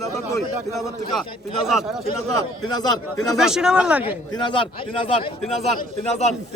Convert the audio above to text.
3000 2, 3000 টাকা, 3000, 3000, 3000, 3000। বেশি নামার লাগে। 3000, 3000, 3000, 3000।